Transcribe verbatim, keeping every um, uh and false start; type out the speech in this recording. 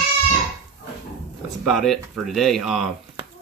That's about it for today. Um,